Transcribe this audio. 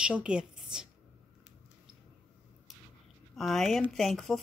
Gifts. I am thankful.